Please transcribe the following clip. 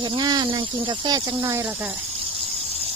เฮ็ดงานนั่งกินกาแฟจักหน่อยแล้วก็